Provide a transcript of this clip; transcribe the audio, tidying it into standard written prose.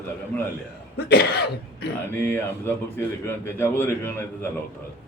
जागा मिळाल्या आणि आमचा पक्ष त्याच्या अगोदर रेकग्नाइज झाला होता.